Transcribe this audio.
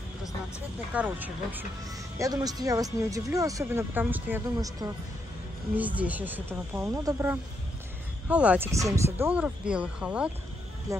Разноцветный. Короче, в общем, я думаю, что я вас не удивлю, особенно потому, что я думаю, что везде сейчас этого полно добра. Халатик 70 долларов, белый халат для